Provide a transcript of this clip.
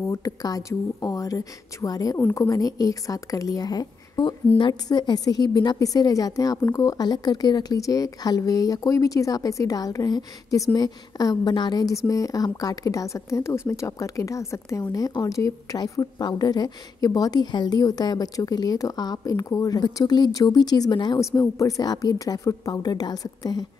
काजू और छुआरे, उनको मैंने एक साथ कर लिया है। तो नट्स ऐसे ही बिना पिसे रह जाते हैं, आप उनको अलग करके रख लीजिए। हलवे या कोई भी चीज़ आप ऐसी डाल रहे हैं जिसमें बना रहे हैं जिसमें हम काट के डाल सकते हैं, तो उसमें चॉप करके डाल सकते हैं उन्हें। और जो ये dry fruit powder है ये बहुत ही हेल्दी होता है बच्चों के लिए, तो आप इनको बच्चों के लिए जो भी चीज़ बनाएं उसमें ऊपर से आप ये dry fruit powder डाल सकते हैं।